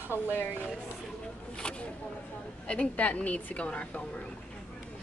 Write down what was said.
Hilarious. I think that needs to go in our film room.